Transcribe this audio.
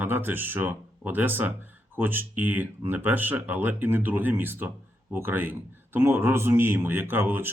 Нагадати, що Одеса, хоч і не перше, але і не друге місто в Україні. Тому розуміємо, яка величезна.